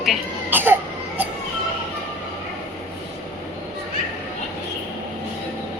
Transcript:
Okay.